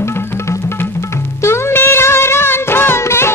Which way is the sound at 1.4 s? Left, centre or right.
Left.